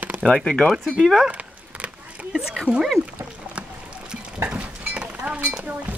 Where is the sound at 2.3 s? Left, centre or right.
Centre.